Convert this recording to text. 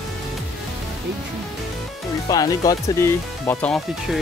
Big tree. So we finally got to the bottom of the trail.